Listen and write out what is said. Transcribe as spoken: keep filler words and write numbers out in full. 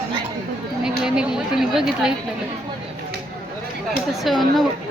निघले निघले, तिने बघितलं इकडं लगेच. तिथं स नऊ.